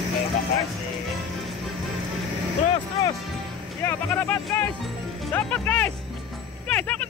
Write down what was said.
Terima kasih. Terus, terus. Ya, apakah dapat guys? Dapat guys. Guys, dapat.